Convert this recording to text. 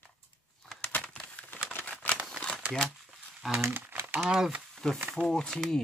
Yeah, and out of the 14